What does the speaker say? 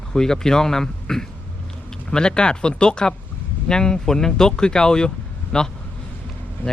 คุยกับพี่น้องนำ บรรยากาศฝนตกครับ ยังฝนยังตกคือเก่าอยู่เนาะ บรรยา